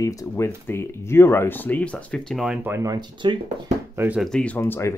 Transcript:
With the Euro sleeves, that's 59 by 92. Those are these ones over